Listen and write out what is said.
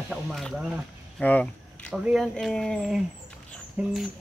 Sa umaga. Oh. Pag yan eh,